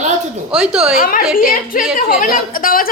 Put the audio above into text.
ওই তো। আমার বিয়ের ট্রেতে হবে না দেওয়া।